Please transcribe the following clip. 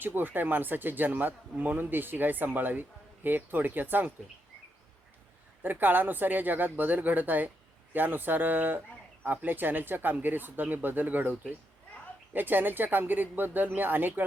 गोष्ट आहे माणसाच्या जन्मात, म्हणून देशी गाय सांभाळावी हे एक थोडक्यात सांगतोय. तर काळानुसार या जगात बदल घडत आहे, त्यानुसार आपल्या चॅनलच्या कामगिरीतसुद्धा मी बदल घडवतोय. या चॅनलच्या कामगिरीबद्दल मी अनेक वेळा.